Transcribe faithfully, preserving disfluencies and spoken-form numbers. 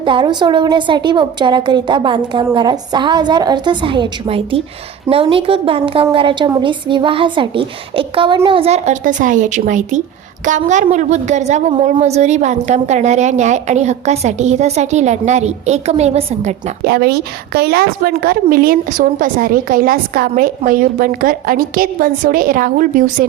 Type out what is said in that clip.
दारू सोडवण्यासाठी व उपचाराकरिता बांधकामगारास सहा हजार अर्थसहाय्याची माहिती, नवनियुक्त बांधकामगाराच्या मुलीस विवाहासाठी एकावन्न हजार अर्थसहाय्याची माहिती, कामगार मूलभूत गरजा व मोलमजुरी बांधकाम करणाऱ्या न्याय आणि हक्कासाठी हितासाठी लढणारी एकमेव संघटना. यावेळी कैलास बनकर, मिलिंद सोनपसारे, कैलास कांबळे, मयूर बनकर, अनिकेत बनसोडे, राहुल भिवसेन.